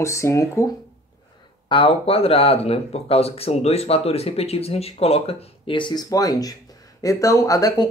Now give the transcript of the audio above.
5 ao quadrado, né? Por causa que são dois fatores repetidos, a gente coloca esse expoente. Então, a